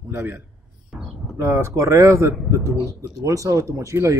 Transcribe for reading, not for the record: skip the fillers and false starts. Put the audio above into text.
Un labial. Las correas de tu bolsa o de tu mochila.